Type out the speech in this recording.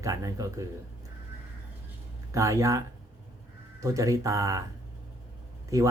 กันนั่นก็คือ กายะ ทุจริตา ที่